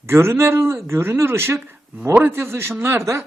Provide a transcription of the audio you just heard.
Görünür ışık, mor ötesi ışınlar da.